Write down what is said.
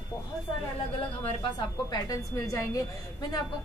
बहुत सारे अलग अलग हमारे पास आपको पैटर्न्स मिल जाएंगे। मैंने आपको